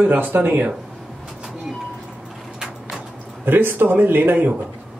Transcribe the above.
कोई रास्ता नहीं है। रिस्क तो हमें लेना ही होगा।